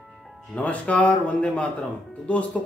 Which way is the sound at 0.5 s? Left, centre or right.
Left.